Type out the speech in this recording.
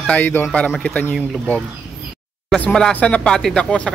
Tayo doon para makita niyo yung lubog. Mas malasa na patid ako sa